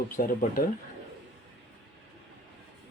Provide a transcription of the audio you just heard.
खूप सारं बटर.